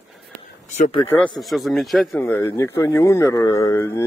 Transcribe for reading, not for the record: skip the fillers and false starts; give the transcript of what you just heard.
Все прекрасно, все замечательно, никто не умер.